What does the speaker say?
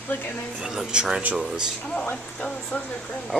Look, and there's Look, tarantulas. I don't like those. Those are gross. I